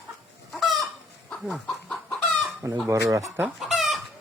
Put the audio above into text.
হ্যাঁ, অনেক বড় রাস্তা।